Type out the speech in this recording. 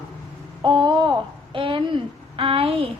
O N I.